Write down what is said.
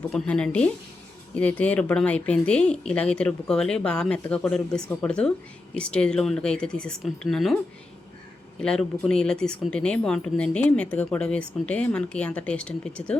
రుబ్బుకుంటున్నానండి. ఇదైతే రుబ్బడం అయిపోయింది. ఇలాగైతే రుబ్బుకోవాలి. బాగా మెత్తగా కూడా రుబ్బేసుకోకూడదు. ఈ స్టేజ్లో ఉండగా అయితే తీసేసుకుంటున్నాను. ఇలా రుబ్బుకుని ఇలా తీసుకుంటేనే బాగుంటుందండి. మెత్తగా కూడా వేసుకుంటే మనకి అంత టేస్ట్ అనిపించదు.